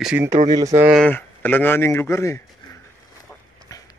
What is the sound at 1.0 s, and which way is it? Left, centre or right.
Speech, centre.